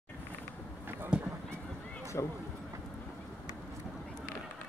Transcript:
Zo.